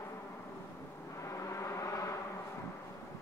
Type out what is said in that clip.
(no speech)